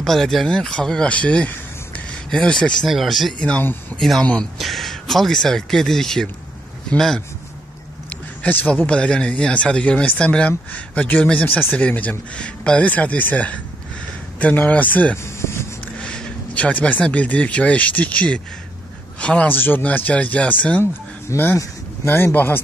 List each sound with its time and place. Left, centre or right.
0.0 s speech: centre
2.9 s speech: centre
3.3 s speech: centre
4.6 s speech: centre
8.4 s speech: left
15.2 s a sound: left
16.0 s a man's voice: centre
19.5 s speech: left
20.8 s speech: left